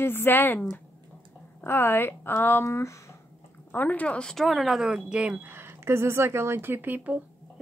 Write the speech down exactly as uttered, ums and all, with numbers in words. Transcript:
Zen. Alright, um, I wanna let's join another game, because there's like only two people.